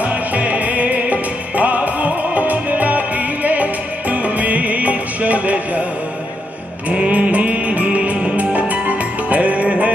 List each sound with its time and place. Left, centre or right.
0.0 s music: right
6.9 s music: right